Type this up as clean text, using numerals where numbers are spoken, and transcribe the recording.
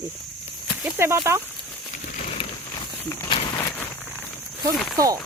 เก็บใส่บ่อตอง เทิงศอก